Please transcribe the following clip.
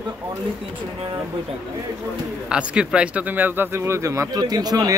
Only 399 টাকা। আজকের প্রাইসটা তুমি এত তাড়াতাড়ি বলে দিও, মাত্র 300।